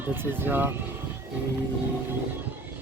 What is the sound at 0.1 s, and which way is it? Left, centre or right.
Speech, right.